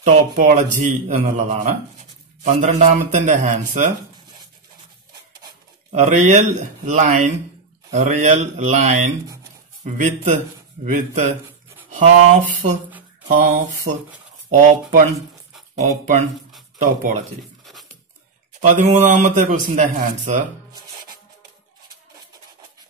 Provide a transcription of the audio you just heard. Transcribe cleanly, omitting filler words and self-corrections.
Topology എന്നുള്ളതാണ്. 12-ാമത്തെ answer real line with half half open open topology. 13-ാമത്തെ ക്വസ്റ്റിന്റെ answer.